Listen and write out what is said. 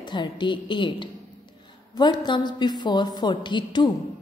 38. What comes before 42?